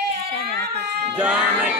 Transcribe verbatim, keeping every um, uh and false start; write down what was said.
Janaki.